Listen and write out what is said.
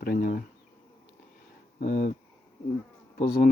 Прийняли. Позвонив.